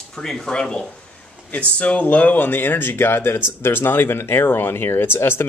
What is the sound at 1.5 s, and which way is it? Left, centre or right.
Speech, left.